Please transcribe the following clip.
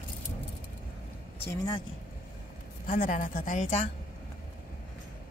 재미나게 바늘 하나 더 달자.